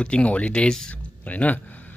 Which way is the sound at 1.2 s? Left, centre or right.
Left.